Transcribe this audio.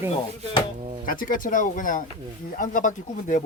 까칠까칠하고 그냥 이 안가바퀴 구분돼.